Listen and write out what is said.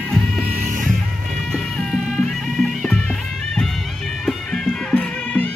(no speech)